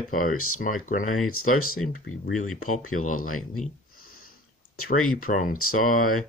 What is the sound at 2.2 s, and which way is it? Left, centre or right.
Speech, left.